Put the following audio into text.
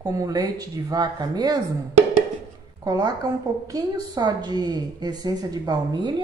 Como leite de vaca mesmo. Coloca um pouquinho só de essência de baunilha.